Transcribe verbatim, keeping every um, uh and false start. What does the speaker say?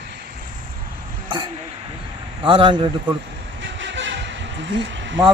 నారాయణ రెడ్డి కొడుకు. ఇది మా.